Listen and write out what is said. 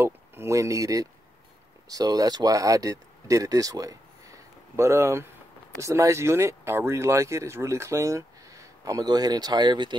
When needed. So that's why I did it this way. But it's a nice unit. I really like it. It's really clean. I'm gonna go ahead and tie everything.